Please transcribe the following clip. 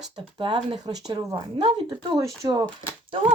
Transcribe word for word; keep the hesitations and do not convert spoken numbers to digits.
Та певних розчарувань. Навіть до того, що до